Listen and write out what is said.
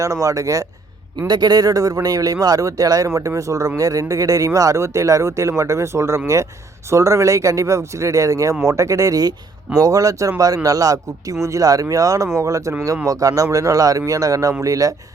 மாடுங்க. இந்த கிடேரியோட விற்பனை விலையுமே 67,000 மட்டுமே சொல்கிறோமுங்க. ரெண்டு கிடேரியுமே 67 67 மட்டுமே சொல்கிறோமுங்க. சொல்கிற விலை கண்டிப்பாக ஃபிக்ஸ்டு கிடையாதுங்க. மொட்டை கிடேரி முகலட்சணம் பாருங்க, நல்லா குட்டி மூஞ்சியில் அருமையான முகலட்சணமுங்க. கண்ணாமூலியில் நல்லா அருமையான கண்ணாமூலியில்.